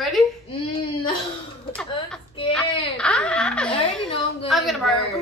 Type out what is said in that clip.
Ready? No, I'm scared. I already know I'm going to burp.